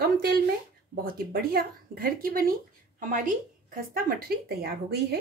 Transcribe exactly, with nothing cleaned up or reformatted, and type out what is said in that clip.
कम तेल में बहुत ही बढ़िया घर की बनी हमारी खस्ता मठरी तैयार हो गई है।